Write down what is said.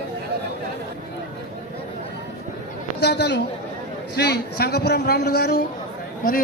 దాతలు శ్రీ సంగపురం రాముడు గారు మరియు.